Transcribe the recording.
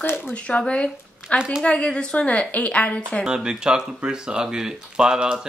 With strawberry. I think I give this one an 8 out of 10. I'm a big chocolate person, so I'll give it 5 out of 10.